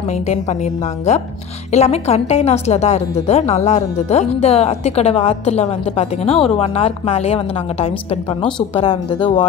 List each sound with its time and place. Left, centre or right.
0.1 s a woman's voice: left
1.7 s a woman's voice: left